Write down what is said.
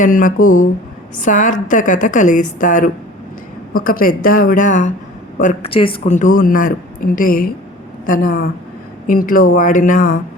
జన్మకు సార్థకత కలిగిస్తారు. ఒక పెద్ద ఆవిడ వర్క్ చేసుకుంటూ ఉన్నారు. అంటే తన ఇంట్లో వాడిన.